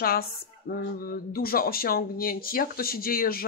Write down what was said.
czas, dużo osiągnięć. Jak to się dzieje,